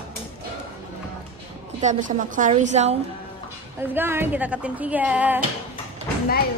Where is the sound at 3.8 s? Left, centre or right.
Centre.